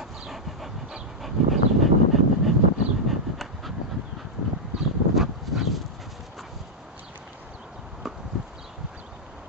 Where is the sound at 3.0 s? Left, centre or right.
Centre.